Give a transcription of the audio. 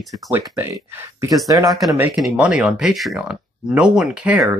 To clickbait, because they're not going to make any money on Patreon. No one cares.